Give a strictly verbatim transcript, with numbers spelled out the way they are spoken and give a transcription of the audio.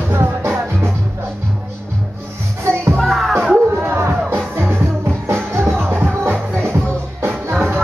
Say ooh, say ooh, come on, come on, say ooh.